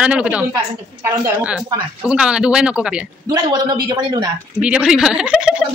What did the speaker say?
Karon dém lukuto. Karon dé, ukum kama. Ukum kama, dubai nokko kapiye. Dura dubo no video calling duna. Video calling ma.